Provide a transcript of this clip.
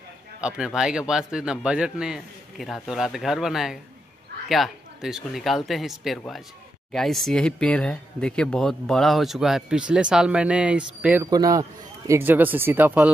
अपने भाई के पास तो इतना बजट नहीं है कि रातों रात घर बनाएगा क्या, तो इसको निकालते हैं इस पेड़ को आज। गाइस यही पेड़ है, देखिए बहुत बड़ा हो चुका है। पिछले साल मैंने इस पेड़ को ना एक जगह से सीताफल।